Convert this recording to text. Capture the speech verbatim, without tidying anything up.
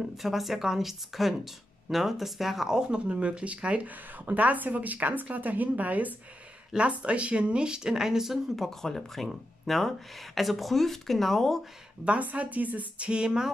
Für was ihr gar nichts könnt. Ne? Das wäre auch noch eine Möglichkeit. Und da ist ja wirklich ganz klar der Hinweis, lasst euch hier nicht in eine Sündenbockrolle bringen. Ne? Also prüft genau, was hat dieses Thema